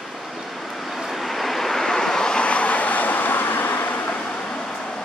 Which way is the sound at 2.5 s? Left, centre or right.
Left.